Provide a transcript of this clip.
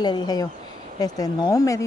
Le dije yo, no, me dijo.